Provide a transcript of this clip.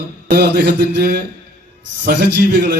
അദ്ദേഹത്തിന്റെ സഹജീവികളെ.